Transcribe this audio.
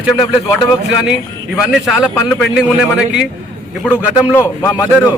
HMWS water works కానీ ఇవన్నీ చాలా పనులు పెండింగ్ ఉన్నాయి మనకి. ఇప్పుడు గతంలో మా మదర్